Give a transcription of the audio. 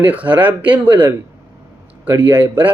ખરાબ કેમ બનાવી? કડિયાએ બરાબર.